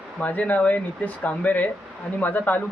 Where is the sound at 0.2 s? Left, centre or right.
Left.